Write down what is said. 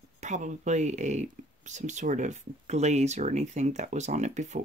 Probably some sort of glaze or anything that was on it before.